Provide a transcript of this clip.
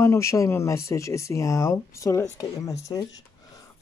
Final shaman message is the owl. So let's get your message.